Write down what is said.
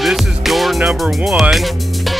This is door number 1.